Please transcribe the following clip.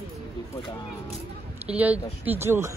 Il y a pigeon.